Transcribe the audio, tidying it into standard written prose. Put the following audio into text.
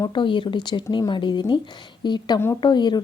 Tomato ಈರುಳ್ಳಿ ಚಟ್ನಿ ಮಾಡಿದ್ದೀನಿ. ಈ ಟೊಮೊಟೊ ಈರುಳ್ಳಿ.